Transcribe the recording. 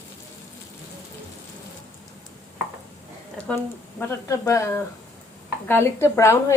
এখন বাটারটা গার্লিকটা ব্রাউন হয়ে।